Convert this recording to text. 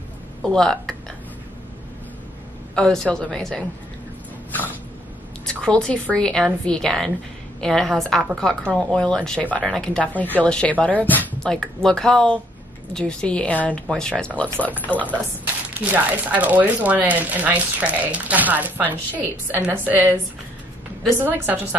Look. Oh, this feels amazing. It's cruelty-free and vegan, and it has apricot kernel oil and shea butter, and I can definitely feel the shea butter. Like, look how juicy and moisturized my lips look. I love this. You guys, I've always wanted an ice tray that had fun shapes, and this is like such a